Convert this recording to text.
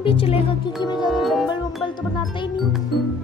भी चलेगा क्योंकि मैं ज़्यादा डंबल वम्बल तो बनाता ही नहीं हूँ।